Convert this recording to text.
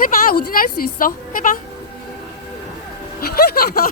해봐, 우진 할 수 있어. 해봐.